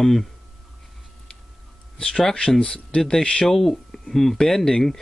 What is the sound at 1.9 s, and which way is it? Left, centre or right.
Speech, centre.